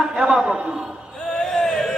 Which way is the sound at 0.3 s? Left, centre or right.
Right.